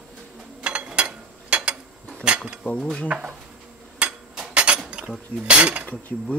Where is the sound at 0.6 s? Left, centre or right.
Right.